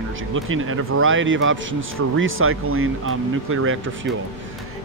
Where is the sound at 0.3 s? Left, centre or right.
Right.